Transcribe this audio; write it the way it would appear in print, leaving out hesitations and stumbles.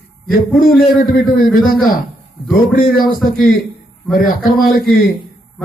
ఎప్పుడూ లేనటువంటి విధంగా దోపిడీ వ్యవస్థకి మరి అక్రమాలకి.